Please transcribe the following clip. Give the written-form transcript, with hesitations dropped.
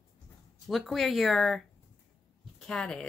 Look where your cat is.